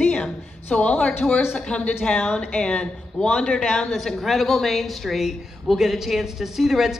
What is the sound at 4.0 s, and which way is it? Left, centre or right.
Speech, centre.